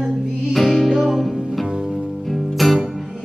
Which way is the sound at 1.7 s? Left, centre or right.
Right.